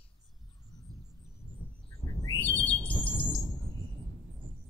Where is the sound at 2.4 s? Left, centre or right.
Centre.